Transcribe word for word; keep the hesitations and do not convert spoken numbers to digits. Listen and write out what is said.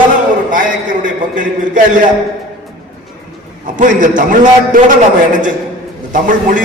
ஒரு நாயக்கருடைய பங்களிப்பு இருக்கா இல்லையா? அப்போ இந்த தமிழ்நாட்டோட நம்ம இணைஞ்சிருக்கோம். இந்த தமிழ் மொழி.